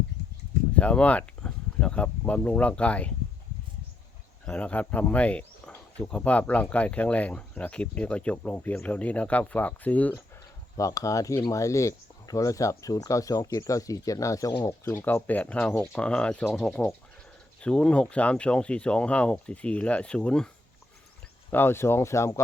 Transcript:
สามารถนะครับบำรุงร่างกายนะครับทำให้สุขภาพร่างกายแข็งแรงนะคลิปนี้ก็จบลงเพียงเท่านี้นะครับ ฝากซื้อ ฝากหาที่หมายเลขโทรศัพท์ 0927947526 0985655266 0632425644 และ 09239